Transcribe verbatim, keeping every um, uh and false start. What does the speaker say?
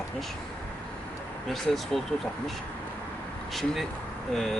Takmış. Mercedes koltuğu takmış. Şimdi e,